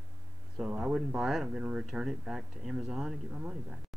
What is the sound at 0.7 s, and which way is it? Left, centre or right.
Speech, centre.